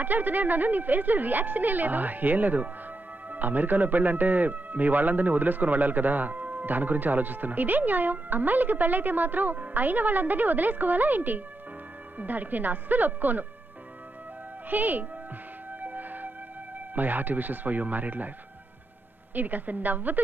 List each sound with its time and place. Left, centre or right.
0.0 s a man's voice: right
14.7 s a man's voice: right
15.8 s music: right
16.9 s a man's voice: right
19.3 s a man's voice: right